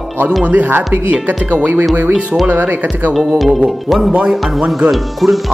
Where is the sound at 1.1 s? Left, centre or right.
Right.